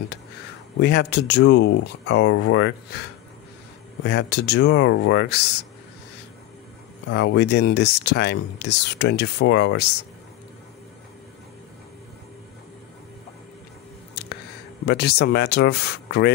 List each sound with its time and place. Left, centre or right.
0.7 s speech: left
4.0 s speech: left
7.1 s speech: left
14.9 s speech: left